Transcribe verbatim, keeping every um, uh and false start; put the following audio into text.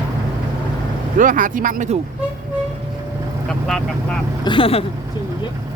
หรือว่าหาที่มัดไม่ถูก กันพลาดกันพลาด ชื่อเยอะ